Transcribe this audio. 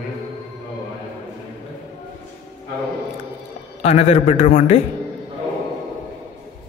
Another bedroom అండి.